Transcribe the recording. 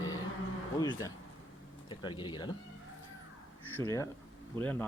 O yüzden tekrar geri gelelim. Şuraya, buraya.